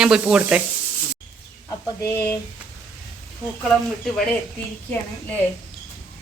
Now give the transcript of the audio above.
ഞാൻ പോയി പൂവിടട്ടെ. അപ്പൊ ദേ പൂക്കളം വിട്ട് ഇവിടെ എത്തിയിരിക്കുകയാണ് അല്ലേ?